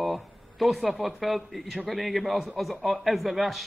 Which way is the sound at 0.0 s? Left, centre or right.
Centre.